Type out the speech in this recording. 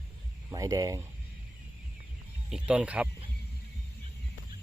ไม้แดง อีกต้นครับ